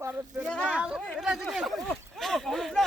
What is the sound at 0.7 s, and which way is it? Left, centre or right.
Speech, centre.